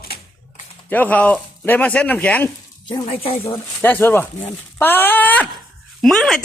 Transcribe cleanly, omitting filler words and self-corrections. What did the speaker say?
เจ้าเขาได้มาเซ็นน้ำแข็ง เชียงรายใจสด ใจสดบ่ แม่น ป๊าดมึงน่ะ